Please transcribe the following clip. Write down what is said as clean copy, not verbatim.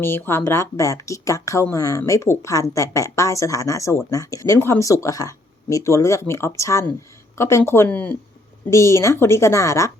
มีความรักแบบกิ๊กกักเข้ามา ไม่ผูกพันแต่แปะป้ายสถานะโสดนะ เน้นความสุขอะค่ะ มีตัวเลือกมี option ก็เป็นคน ดีนะ คนนี้ก็น่ารัก